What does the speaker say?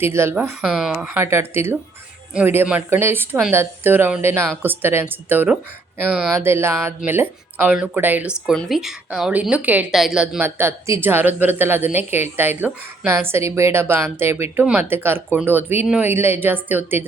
ಇದ್ಲಲ್ವ, ಆಟ ಆಡ್ತಿದ್ಲು. ವಿಡಿಯೋ ಮಾಡ್ಕೊಂಡು ಎಷ್ಟು ಒಂದು 10 ರೌಂಡೇನೋ ಹಾಕಿಸ್ತಾರೆ ಅನ್ಸುತ್ತೆ ಅವರು. ಅದೆಲ್ಲ ಆದಮೇಲೆ ಅವಳನ್ನು ಕೂಡ ಇಳಿಸ್ಕೊಂಡ್ವಿ. ಅವಳು ಇನ್ನೂ ಕೇಳ್ತಾಯಿದ್ಲು, ಅದು ಮತ್ತೆ ಹತ್ತಿ ಜಾರೋದು ಬರುತ್ತಲ್ಲ ಅದನ್ನೇ ಕೇಳ್ತಾಯಿದ್ಲು. ನಾನು ಸರಿ ಬೇಡ ಬಾ ಅಂತ ಹೇಳ್ಬಿಟ್ಟು ಮತ್ತೆ ಕರ್ಕೊಂಡು ಹೋದ್ವಿ. ಇನ್ನೂ ಇಲ್ಲೇ ಜಾಸ್ತಿ ಹೊತ್ತಿದ್ರೆ.